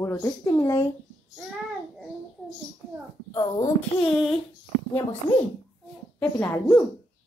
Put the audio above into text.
बोलाउँदैछु तिमीलाई। ओके, यहाँ बस्ने, पेपीलाई हाल्नु।